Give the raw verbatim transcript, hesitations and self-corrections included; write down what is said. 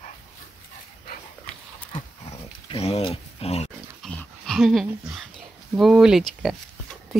Булечка, ты